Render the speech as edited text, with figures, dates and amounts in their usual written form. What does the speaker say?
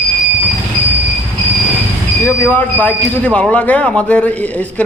প্রিয় ভিউয়ার্স, বাইকটি যদি ভালো লাগে আমাদের স্ক্রিন।